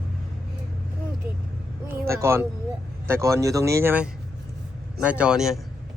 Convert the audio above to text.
เพิ่งติดมี แต่ก่อน วาล์วลมด้วย แต่ก่อนอยู่ตรงนี้ใช่ไหม หน้าจอเนี่ย